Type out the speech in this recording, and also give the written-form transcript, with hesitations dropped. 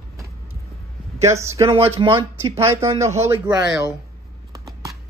Guess gonna watch Monty Python and the Holy Grail.